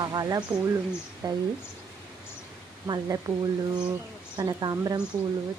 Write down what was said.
చాలా పూలు ఉంటాయి. మల్లె పూలు, కనకాంబరం పూలు.